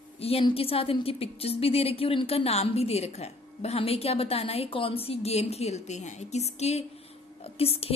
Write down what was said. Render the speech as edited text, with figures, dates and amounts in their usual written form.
ये इनके साथ इनकी पिक्चर्स भी दे रखी है और इनका नाम भी दे रखा है। हमें क्या बताना है, कौन सी गेम खेलते हैं, किस।